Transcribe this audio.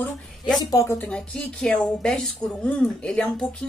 E esse pó que eu tenho aqui, que é o bege escuro 1, ele é um pouquinho